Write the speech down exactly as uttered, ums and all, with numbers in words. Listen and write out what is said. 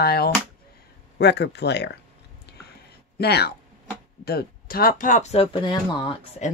Record player. Now, the top pops open and locks, and